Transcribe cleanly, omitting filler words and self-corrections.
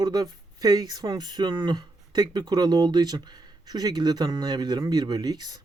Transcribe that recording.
Burada fx fonksiyonunu tek bir kuralı olduğu için şu şekilde tanımlayabilirim. 1 bölü x.